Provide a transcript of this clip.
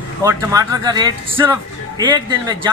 और टमाटर का रेट सिर्फ एक दिन में।